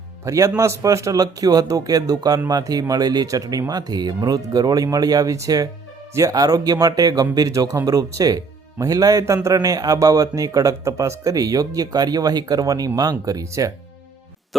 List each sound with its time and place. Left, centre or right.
0.3 s speech: right